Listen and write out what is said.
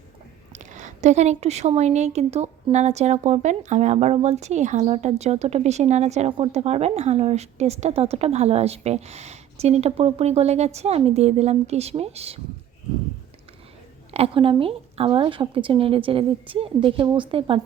তো এখানে একটু সময় নিয়ে কিন্তু নাড়াচাড়া করবেন। আমি আবারও বলছি, এই হালুয়াটা যতটা বেশি নাড়াচাড়া করতে পারবেন হালুয়ার টেস্টটা ততটা ভালো আসবে। চিনিটা পুরোপুরি গলে গেছে, আমি দিয়ে দিলাম কিশমিশ। এখন আমি আবারও সব কিছু নেড়ে চেড়ে দিচ্ছি। দেখে বুঝতেই পারছেন।